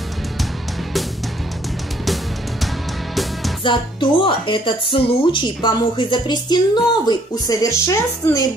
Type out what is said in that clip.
Зато этот случай помог изобрести новый усовершенствованный